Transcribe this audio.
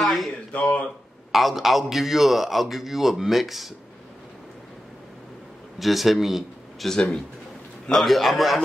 Dog. I'll give you a mix. Just hit me. Just hit me. No, I'm